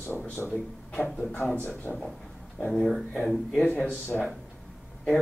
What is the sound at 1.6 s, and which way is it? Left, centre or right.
Speech, left.